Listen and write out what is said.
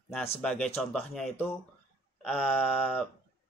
Nah, sebagai contohnya itu